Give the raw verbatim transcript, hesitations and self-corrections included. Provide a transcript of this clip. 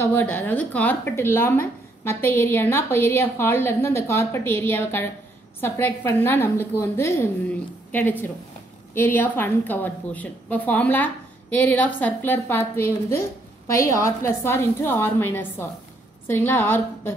Covered, அதாவது carpet இல்லாமல் மற்ற ஏரியானா, அப்போ ஏரியா ஹாலில் இருந்து அந்த கார்பெட் ஏரியாவை க சப்ராக்ட் பண்ணால் நம்மளுக்கு வந்து ம், கிடைச்சிரும் area of uncovered portion. இப்போ formula area of circular pathway வந்து pi r plus r into r minus r, சரிங்களா? ஆர்.